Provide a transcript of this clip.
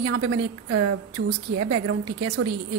यहाँ पे मैंने एक चूज़ किया है बैकग्राउंड, ठीक है, सॉरी।